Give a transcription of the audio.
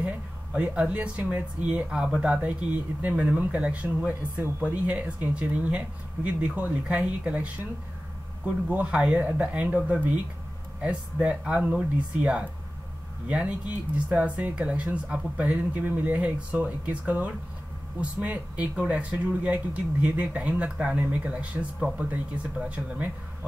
है। और ये अर्ली एस्टिमेट्स ये बताता है कि ये इतने मिनिमम कलेक्शन हुए, इससे ऊपर ही है, इसके नीचे नहीं है, क्योंकि देखो लिखा है कि collection could go higher at the end of the week as there are no DCR, यानी कि जिस तरह से कलेक्शंस आपको पहले दिन के भी मिले हैं 121 करोड़, उसमें 1 करोड़ एक्स्ट्रा जुड़ गया है, क्योंकि धीरे धीरे टाइम लगता है आने में कलेक्शंस प्रॉपर तरीके से पता चलने में।